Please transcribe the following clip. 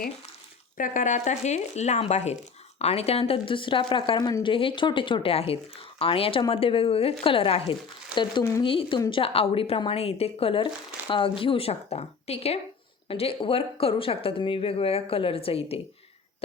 प्रकार आता हे लांब आहेत आणि त्यानंतर दुसरा प्रकार म्हणजे हे छोटे छोटे आहेत आणि याच्यामध्ये वेगवेगळे कलर आहेत. तर तुम्ही तुमच्या आवडीप्रमाणे इथे कलर घेऊ शकता. ठीक आहे, म्हणजे वर्क करू शकता तुम्ही वेगवेगळ्या कलरचं इथे.